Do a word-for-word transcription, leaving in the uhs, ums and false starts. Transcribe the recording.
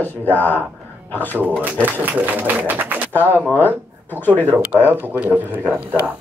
습니다. 박수 네, 치셨어요. 네. 다음은 북소리 들어볼까요? 북은 이렇게 소리가 납니다.